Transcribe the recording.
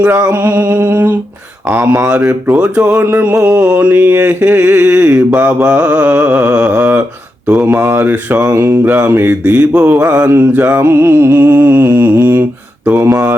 সংগ্রাম। আমার প্রজন্ম নিয়ে হে বাবা, তোমার সংগ্রামে দিব আঞ্জাম। তোমার।